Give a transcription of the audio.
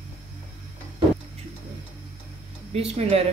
बिस्मिल्लाह।